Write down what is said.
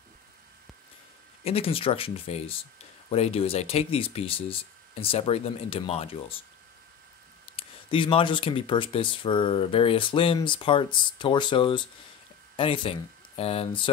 In the construction phase, what I do is I take these pieces and separate them into modules. These modules can be purposed for various limbs, parts, torsos, anything. And so